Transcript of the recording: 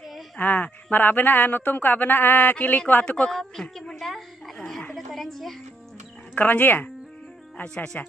हाँ, mar abena nutum ko, abena kili ko, hatu ko? Pinky Munda, aling hatu do Karanjia. Karanjia? Acha, acha.